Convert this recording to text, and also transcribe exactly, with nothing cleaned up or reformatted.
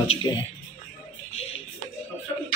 आ चुके हैं।